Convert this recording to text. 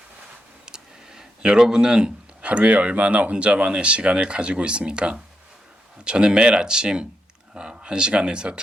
여러분은 하루에 얼마나 혼자만의 시간을 가지고 있습니까? 저는 매일 아침 1시간에서